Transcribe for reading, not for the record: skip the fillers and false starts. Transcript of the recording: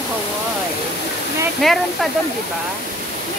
Hawaii. Meron pa doon, di ba?